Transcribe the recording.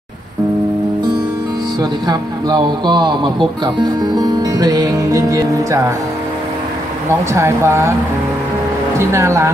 สวัสดีครับเราก็มาพบกับ เพลงเย็นๆจาก น้องชายบาส ที่หน้าร้าน